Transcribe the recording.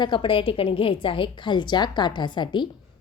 कपडा या ठिकाणी घ्यायचा आहे खालच्या काठासाठी.